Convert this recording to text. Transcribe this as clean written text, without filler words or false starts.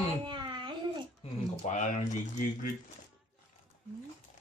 Kepala yang digigit.